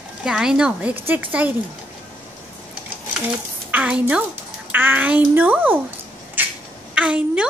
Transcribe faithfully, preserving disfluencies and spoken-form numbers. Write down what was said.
Yeah, I know. It's exciting. It's, I know. I know. I know.